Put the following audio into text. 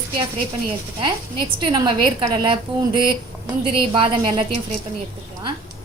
கிறிஸ்பியாக ஃப்ரை பண்ணி எடுத்துட்டேன். நெக்ஸ்ட்டு நம்ம வேர்க்கடலை, பூண்டு, முந்திரி, பாதாம் எல்லாத்தையும் ஃப்ரை பண்ணி எடுத்துக்கலாம்.